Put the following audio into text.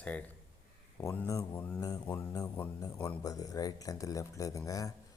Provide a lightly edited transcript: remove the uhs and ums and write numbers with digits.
Side 1 1 1 1 9 ரைட்லேருந்து லெஃப்டில் இதுங்க.